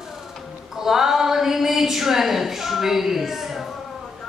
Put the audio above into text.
კვლავ მიჩვენებ შვილისა.